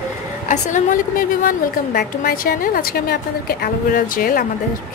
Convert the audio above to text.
আসসালামু আলাইকুম everyone, welcome back to my channel. আজকে আমি আপনাদেরকে aloe vera gel আমাদের